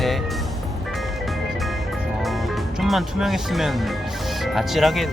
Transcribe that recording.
좀만 투명했으면 아찔하게.